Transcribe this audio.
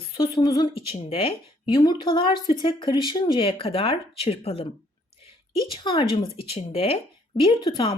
Sosumuzun içinde yumurtalar süte karışıncaya kadar çırpalım. İç harcımız içinde bir tutam